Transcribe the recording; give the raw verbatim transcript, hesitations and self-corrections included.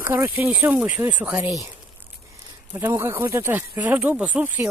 Короче, несем мы еще и сухарей. Потому как вот эта жадоба суп съела.